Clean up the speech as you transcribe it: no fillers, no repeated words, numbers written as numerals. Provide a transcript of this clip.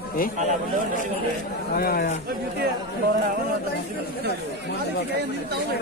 Aya, aya.